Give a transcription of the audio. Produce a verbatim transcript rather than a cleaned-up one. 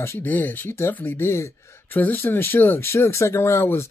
She did. She definitely did. Transitioning to Suge. Suge second round was.